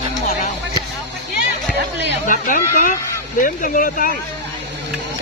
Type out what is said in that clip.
Đập bóng tốt, điểm cho Ngô Lê Tân.